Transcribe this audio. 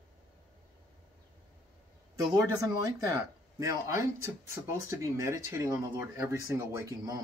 The Lord doesn't like that. Now, I'm supposed to be meditating on the Lord every single waking moment.